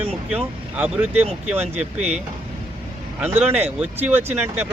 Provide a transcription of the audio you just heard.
ముఖ్యం, అభివృద్ధి ముఖ్యం అని చెప్పి అందులోనే వచ్చిన వెంటనే.